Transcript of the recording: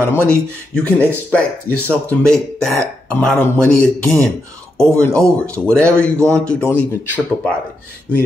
Of money, you can expect yourself to make that amount of money again over and over. So whatever you're going through, don't even trip about it. You ain't